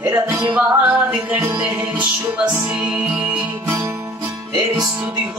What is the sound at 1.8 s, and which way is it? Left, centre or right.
Speech, centre.